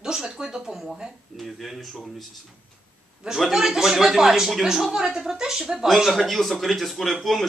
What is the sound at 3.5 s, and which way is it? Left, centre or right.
Speech, centre.